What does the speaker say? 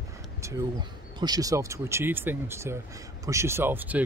to push yourself to achieve things, to push yourself to